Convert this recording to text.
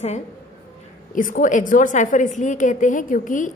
हैं। इसको एक्सोर साइफर इसलिए कहते हैं क्योंकि